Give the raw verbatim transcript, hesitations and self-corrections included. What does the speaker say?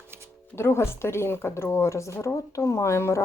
Друга сторінка другого розвороту. Маємо.